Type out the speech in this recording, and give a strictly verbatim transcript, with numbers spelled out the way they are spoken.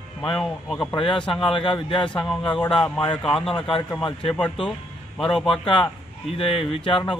మేము ఒక ప్రజా సంఘాలుగా, విద్యా సంఘంగా కూడా మా యొక్క ఆందోళన కార్యక్రమాలు చేపడుతూ, మరో పక్క ఇదే విచారణ.